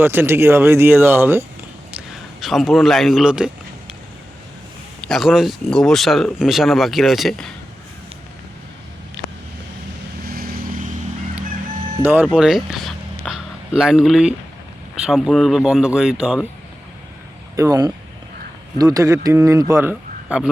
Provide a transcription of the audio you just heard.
পাচ্ছেন, ঠিক এভাবেই দিয়ে দেওয়া হবে সম্পূর্ণ লাইনগুলোতে। এখনও গোবর সার মেশানো বাকি রয়েছে। দেওয়ার পরে লাইনগুলি সম্পূর্ণরূপে বন্ধ করে দিতে হবে এবং 2 থেকে 3 দিন পর।